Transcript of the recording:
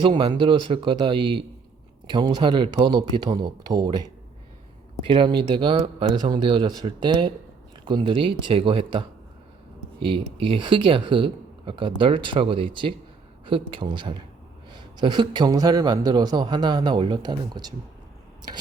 계속 만들었을 거다. 이 경사를 더 높이 더 오래. 피라미드가 완성되어졌을 때 일꾼들이 제거했다. 이게 흙이야, 흙. 아까 dirt라고 돼 있지? 흙 경사를. 그래서 흙 경사를 만들어서 하나하나 올렸다는 거지 뭐.